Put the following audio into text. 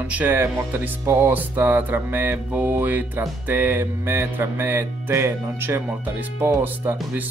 Non c'è molta risposta tra me e voi, tra te e me, tra me e te, non c'è molta risposta. Ho visto